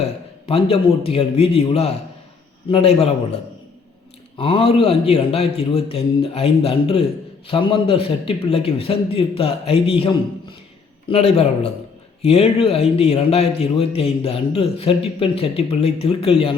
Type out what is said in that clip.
பஞ்சமூர்த்திகள் வீதியுலா நடைபெறவுள்ளது. 6/5/2025 அன்று சம்பந்தர் செட்டிப்பிள்ளைக்கு விஷந்தீர்த்த ஐதீகம் நடைபெறவுள்ளது. 7/5/2025 அன்று செட்டிப்பெண் செட்டிப்பிள்ளை திருக்கல்யாணம்.